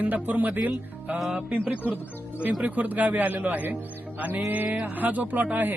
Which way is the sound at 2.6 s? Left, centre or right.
Right.